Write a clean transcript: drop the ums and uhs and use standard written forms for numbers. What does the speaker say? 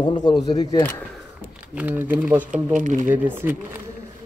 Yoğunluk var, özellikle Cemil Başkan'ın doğum günü hediyesi.